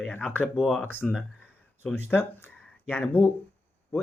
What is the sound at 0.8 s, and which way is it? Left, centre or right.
Speech, left.